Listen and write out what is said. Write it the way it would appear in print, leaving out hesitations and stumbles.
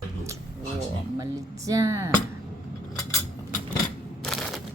โอ้ มาเลยจ้า